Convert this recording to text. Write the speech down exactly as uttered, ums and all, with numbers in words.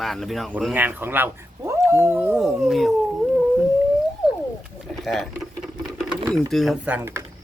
บ้านแล้วพี่น้อง ผลงานของเรา โอ้โหนี่ ค่ะ ยิ่งตึง คำสั่ง